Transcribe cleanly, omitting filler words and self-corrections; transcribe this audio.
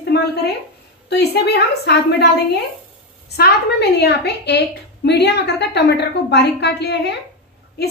इस्तेमाल करें, तो इसे भी हम साथ में डाल देंगे। साथ में मैंने यहाँ पे एक मीडियम आकार का टमाटर को बारीक काट लिया है।